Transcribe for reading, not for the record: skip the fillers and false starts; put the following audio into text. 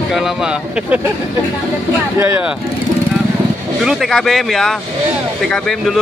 Kawan lama. Iya ya. Dulu TKBM ya. TKBM dulu.